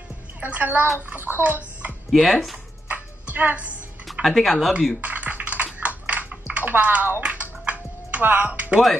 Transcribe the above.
Into love, of course. Yes? Yes. I think I love you. Wow. Wow. What?